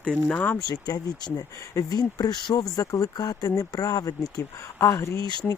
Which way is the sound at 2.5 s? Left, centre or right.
Left.